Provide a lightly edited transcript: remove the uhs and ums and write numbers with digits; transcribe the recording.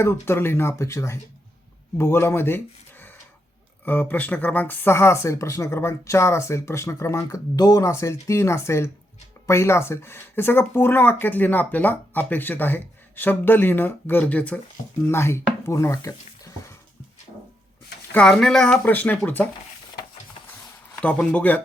उत्तर लिहिणं अपेक्षित आहे. भूगोलामध्ये प्रश्न क्रमांक 6 असेल, प्रश्न क्रमांक 4 असेल, प्रश्न क्रमांक 2 असेल, 3 असेल, पहिला असेल, हे सगळं पूर्ण वाक्यात लिहिणं आपल्याला अपेक्षित आहे. शब्द लिहिणं गरजेचं नाही पूर्ण वाक्यात. कारणे लिहा हा प्रश्न आहे पुढचा, तो आपण बघूयात.